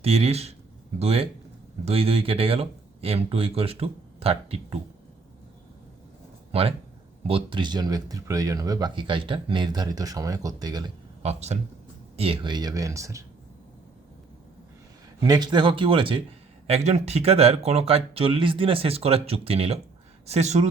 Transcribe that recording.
30 দুয়ে 2 2 কেটে গেল, M2 equals to 32, মানে 32 জন ব্যক্তির প্রয়োজন হবে বাকি কাজটা নির্ধারিত সময়ে করতে গেলে। অপশান এ হয়ে যাবে অ্যান্সার। নেক্সট দেখো কি বলেছে, একজন ঠিকাদার কোনো কাজ 40 দিনে শেষ করার চুক্তি নিল। সে শুরু